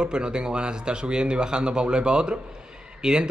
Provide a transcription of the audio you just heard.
Pero no tengo ganas de estar subiendo y bajando para un lado y para otro. Y dentro